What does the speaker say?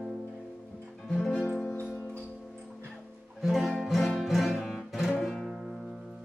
(no speech)